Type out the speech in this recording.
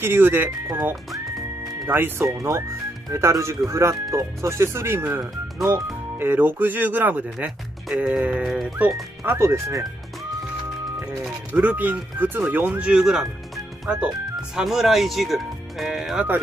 流でこのダイソーのメタルジグフラット、そしてスリムの 60g でね、あとですね、ブルピン普通の 40g、あとサムライジグ、あたり。